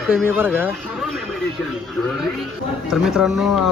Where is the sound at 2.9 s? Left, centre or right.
Centre.